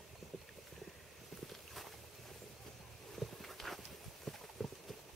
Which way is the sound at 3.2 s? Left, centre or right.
Centre.